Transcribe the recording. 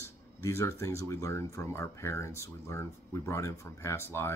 These are things that we learned from our parents, we brought in from past lives.